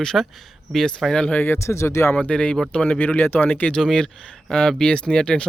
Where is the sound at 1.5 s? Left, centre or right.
Left.